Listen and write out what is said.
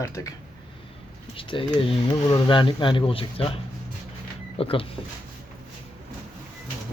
Artık. İşte yerine burada vernik vernik olacak daha. Bakalım.